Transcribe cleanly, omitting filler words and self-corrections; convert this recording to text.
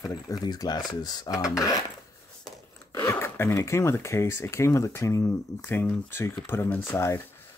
For these glasses. I mean, it came with a case. It came with a cleaning thing so you could put them inside.